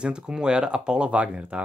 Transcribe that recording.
Como era a Paula Wagner, tá?